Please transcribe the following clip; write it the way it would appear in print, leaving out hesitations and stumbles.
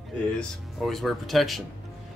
Is always wear protection.